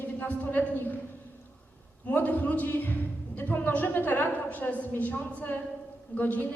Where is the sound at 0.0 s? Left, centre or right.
Left.